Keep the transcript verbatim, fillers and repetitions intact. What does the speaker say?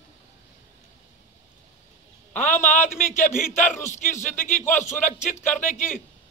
आम आदमी के भीतर उसकी जिंदगी को सुरक्षित करने की।